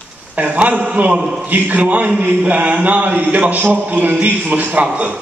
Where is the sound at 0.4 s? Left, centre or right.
Right.